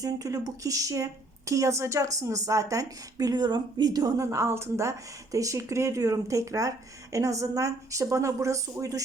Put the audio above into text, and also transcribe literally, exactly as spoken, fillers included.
Üzüntülü bu kişi ki yazacaksınız zaten biliyorum videonun altında. Teşekkür ediyorum tekrar. En azından işte bana burası uydu.